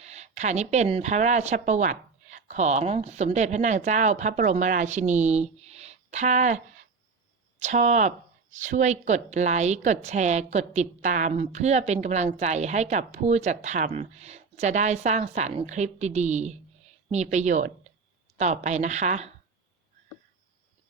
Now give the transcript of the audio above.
ค่ะนี่เป็นพระราชประวัติของสมเด็จพระนางเจ้าพระบรมราชินี ถ้า ชอบช่วยกดไลค์ กดแชร์ กดติดตามเพื่อเป็นกำลังใจให้กับผู้จัดทำจะได้สร้างสรรค์คลิปดีๆ มีประโยชน์ ต่อไปนะคะ